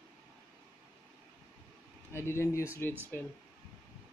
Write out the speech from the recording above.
I didn't use red spell.